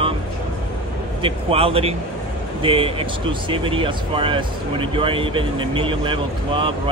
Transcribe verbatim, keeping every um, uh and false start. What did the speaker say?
The quality, the exclusivity as far as when you are even in the million level club, right?